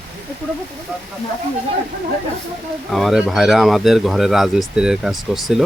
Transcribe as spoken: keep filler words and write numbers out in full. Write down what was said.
আমার ভাইরা আমাদের ঘরের রাজমিস্ত্রির কাজ করছিল।